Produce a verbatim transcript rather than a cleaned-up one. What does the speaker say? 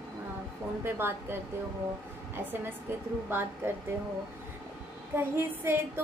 Phone पे बात करते हो, S M S के थ्रू बात करते हो, कहीं से तो।